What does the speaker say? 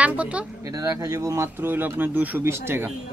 দাম কত? এটা রাখা যাবে মাত্র হইলো আপনার 220 টাকা।